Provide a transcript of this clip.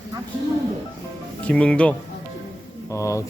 아, 김흥도. 김흥도? 어.